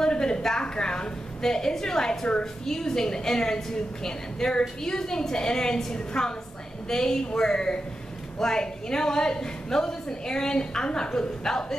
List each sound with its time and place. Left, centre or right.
0.0 s a woman's voice: centre